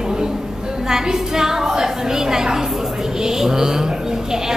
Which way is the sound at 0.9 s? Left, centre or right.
Centre.